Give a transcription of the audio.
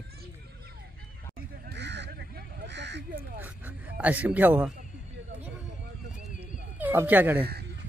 Ice cream क्या हुआ, अब क्या करें?